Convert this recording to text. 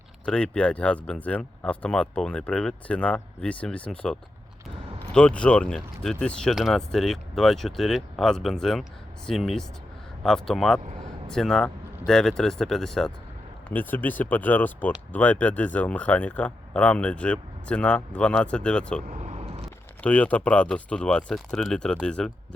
3,5 газ бензин, автомат, повний привід, ціна 8800. Dodge Journey 2011 рік, 2,4 газ бензин, 7 місць, автомат, ціна 9350. Mitsubishi Pajero Sport 2,5 дизель механіка, рамний джип, ціна 12 900. Toyota Prado 120, 3 літра дизель.